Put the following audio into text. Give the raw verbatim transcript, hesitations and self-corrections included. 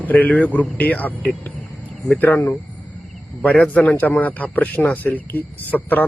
Railway group D update. मित्रांनो, बऱ्याच जणांच्या मनात हा प्रश्न असेल की सतरा.